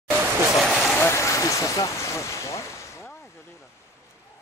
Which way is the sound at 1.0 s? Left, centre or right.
Left.